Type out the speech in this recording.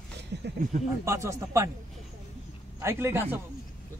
आणि 5 वाजता पाणी. ऐकलंय का असं?